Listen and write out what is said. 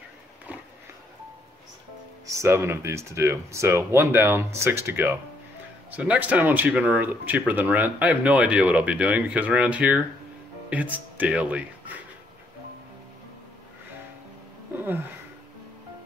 7 of these to do. So 1 down, 6 to go. So next time on Cheaper Than Rent, I have no idea what I'll be doing because around here, it's daily.